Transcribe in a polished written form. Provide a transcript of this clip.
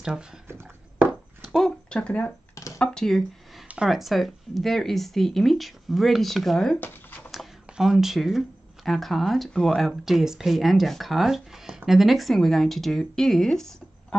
Stuff. Or chuck it out, up to you. All right, so there is the image ready to go onto our card, or our DSP and our card. Now the next thing we're going to do is